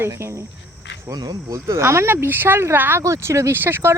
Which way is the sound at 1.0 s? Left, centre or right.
Right.